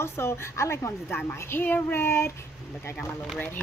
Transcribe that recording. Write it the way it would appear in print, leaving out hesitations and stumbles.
Also, I like wanting to dye my hair red. Look, I got my little red hair.